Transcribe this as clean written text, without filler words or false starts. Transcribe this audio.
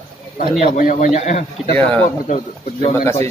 Tahniah banyak-banyak ya. Kita support betul perjuangan. Terima kasih.